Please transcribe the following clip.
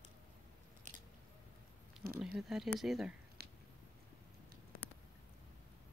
I don't know who that is either.